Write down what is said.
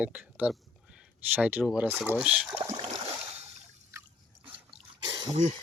তার 60-এর ওভার আছে বয়স।